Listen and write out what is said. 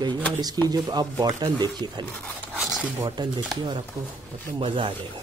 और इसकी जब आप बॉटल देखिए, खाली इसकी बॉटल देखिए और आपको मतलब मज़ा आ जाएगा।